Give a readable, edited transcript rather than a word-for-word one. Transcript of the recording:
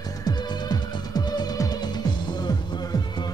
(no speech)